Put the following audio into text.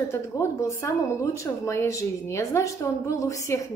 Этот год был самым лучшим в моей жизни. Я знаю, что он был у всех.